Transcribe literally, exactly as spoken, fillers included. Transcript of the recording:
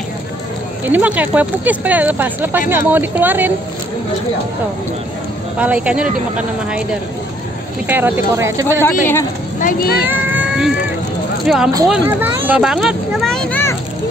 Ini mah kayak kue pukis, lepas, lepas nggak mau dikeluarin. Tuh, kepala ikannya udah dimakan sama Haider. Ini kayak roti Korea. Coba kita cobain. Lagi. Hmm. Ya ampun, nggak banget. Cobain ah.